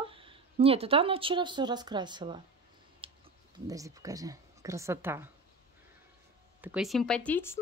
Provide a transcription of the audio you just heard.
Нет, это она вчера все раскрасила. Подожди, покажи. Красота. Такой симпатичный.